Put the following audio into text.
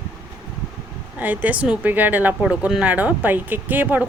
అయితే స్నూపీ గాడు ఇలా పడుకున్నాడు, పైకెక్కి.